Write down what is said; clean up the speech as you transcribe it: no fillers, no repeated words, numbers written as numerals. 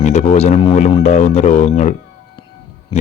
അമിതഭോജനം മൂലമുണ്ടാകുന്ന രോഗങ്ങൾ.